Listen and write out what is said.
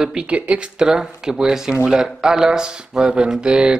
De pique extra que puede simular alas, va a depender.